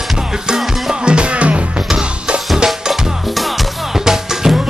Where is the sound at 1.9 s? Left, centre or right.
Right.